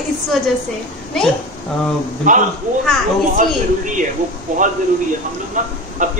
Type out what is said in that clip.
इस वजह से नहीं। बिल्कुल। हाँ, वो बहुत जरूरी है, वो बहुत जरूरी है। हम लोग ना अपनी।